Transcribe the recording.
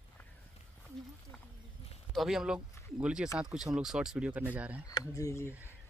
तो अभी हम लोग गोलू जी के साथ कुछ हम लोग शॉर्ट्स वीडियो करने जा रहे हैं। जी जी।